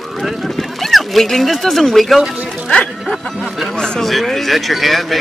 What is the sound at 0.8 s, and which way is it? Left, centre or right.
Speech, centre.